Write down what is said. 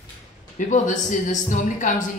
People, this normally comes in.